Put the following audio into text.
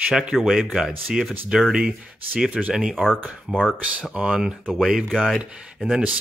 Check your waveguide, see if it's dirty, see if there's any arc marks on the waveguide, and then to